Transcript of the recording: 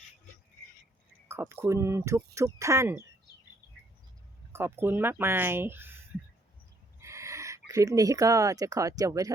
ขอบคุณทุกทุกท่าน ขอบคุณมากมาย คลิปนี้ก็จะขอจบไว้เท่า